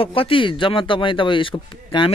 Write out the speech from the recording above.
कति जम्मा तपाईँ यसको कामै।